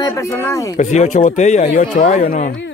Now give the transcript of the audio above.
De personaje. Pues sí, 8 botellas y 8 hay, ¿o no?